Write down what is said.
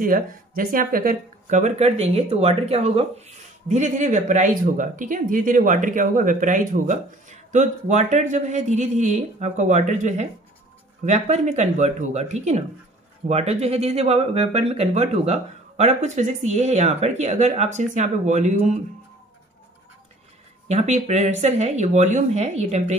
जैसे आप अगर कवर कर देंगे तो वाटर क्या होगा, धीरे धीरे वेपराइज होगा, ठीक है, धीरे धीरे वाटर क्या होगा, वेपराइज होगा। तो वाटर जब है धीरे धीरे आपका वाटर जो है वेपर में कन्वर्ट होगा, ठीक है ना, वाटर जो है धीरे धीरे वेपर में कन्वर्ट होगा। और अब कुछ फिजिक्स ये है यहाँ पर कि अगर आप सिंस यहाँ पे वॉल्यूम, यहाँ पे ये प्रेशर है, ये वॉल्यूम है, ये टेम्परेचर।